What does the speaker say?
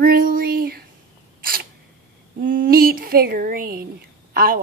Really neat figurine. I